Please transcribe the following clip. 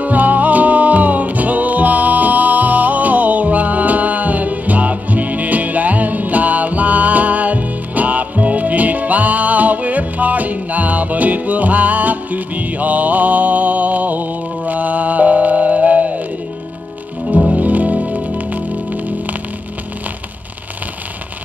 Wrong, so all right. I've cheated and I lied. I broke each vow. We're parting now, but it will have to be all right.